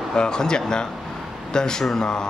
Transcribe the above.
很简单，但是呢。